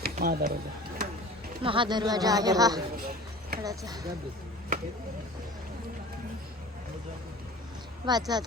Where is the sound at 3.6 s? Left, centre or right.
Centre.